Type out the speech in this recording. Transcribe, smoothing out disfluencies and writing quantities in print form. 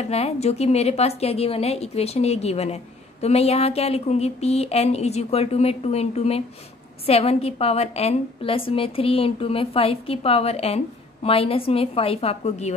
करना है, जो कि मेरे पास क्या गिवन है, इक्वेशन ये गिवन है। तो मैं यहाँ क्या लिखूंगी, P n is equal to में 2 इंटू में 7 की power n plus में 3 इंटू में 5 की power n minus में 5 आपको गिवन।